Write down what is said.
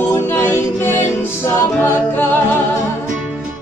Una inmensa hamaca.